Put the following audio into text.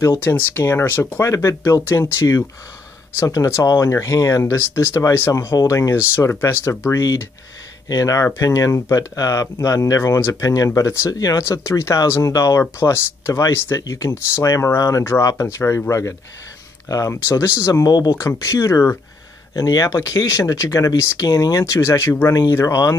Built-in scanner, so quite a bit built into something that's all in your hand. This device I'm holding is sort of best of breed in our opinion, but not in everyone's opinion, but it's, you know, it's a $3,000 plus device that you can slam around and drop, and it's very rugged. So this is a mobile computer, and the application that you're going to be scanning into is actually running either on